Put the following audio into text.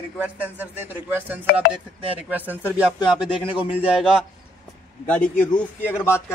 Request sensor से, तो request sensor आप देख सकते हैं, रिक्वेस्ट सेंसर भी आपको यहाँ पे देखने को मिल जाएगा। गाड़ी की रूफ की अगर बात करें।